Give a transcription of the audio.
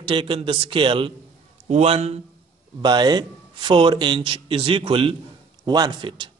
Taken the scale 1 by 4 inch is equal 1 feet.